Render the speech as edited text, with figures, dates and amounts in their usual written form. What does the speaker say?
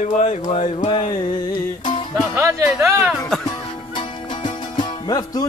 Vay, vay, vay. Daha Ceyda. Meftun.